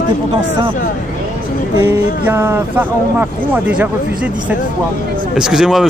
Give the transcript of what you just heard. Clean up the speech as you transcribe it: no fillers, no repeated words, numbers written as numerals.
C'était pourtant simple. Eh bien, Pharaon Macron a déjà refusé 17 fois. Excusez-moi,